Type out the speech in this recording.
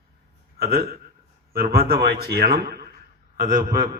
അത് നിർബന്ധമായി ചെയ്യണം. അത് ഇപ്പോൾ.